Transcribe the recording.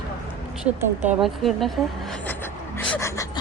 ชุดตั้งแต่เมื่อคืนนะคะ